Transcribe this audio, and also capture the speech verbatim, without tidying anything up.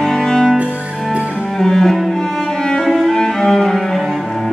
(no speech)